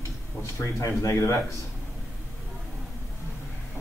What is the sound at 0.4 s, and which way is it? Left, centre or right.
Speech, left.